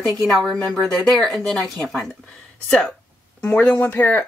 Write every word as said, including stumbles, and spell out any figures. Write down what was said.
Thinking I'll remember they're there, and then I can't find them. So more than one pair.